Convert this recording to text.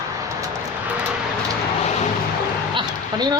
อ่ะคันนี้นะ